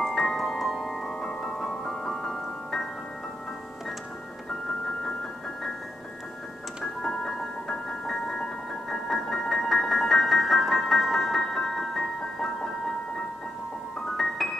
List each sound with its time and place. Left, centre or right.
0.0 s music: centre
7.0 s music: centre
14.1 s piano: centre